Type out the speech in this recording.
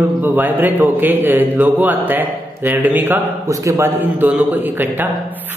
Vibrate होके लोगो आता है रेडमी का, उसके बाद इन दोनों को इकट्ठा।